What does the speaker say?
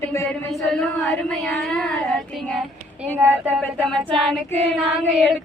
பெருமை சொல்லும் அருமையான ஆராத்திங்க. எங்க அத்தை பெத்த மச்சானுக்கு நாங்க எடுக்கும்.